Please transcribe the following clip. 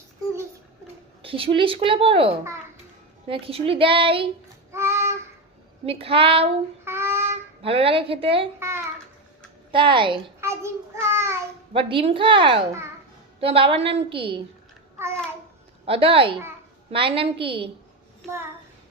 খিচুড়ি স্কুলে পড়ো? তুমি খিচুড়ি দেয়? তুমি খাও? ভালো লাগে খেতে? তাই? আবার ডিম খাও? তোমার বাবার নাম কি? অদয়। মায়ের নাম কি?